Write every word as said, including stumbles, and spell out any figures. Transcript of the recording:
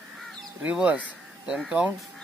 Reverse ten count.